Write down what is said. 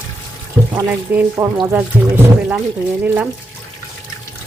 অনেক দিন পর মজার জিনিস পেলাম, ধুয়ে নিলাম।